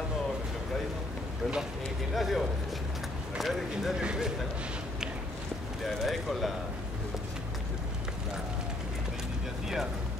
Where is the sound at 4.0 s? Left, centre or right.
Centre.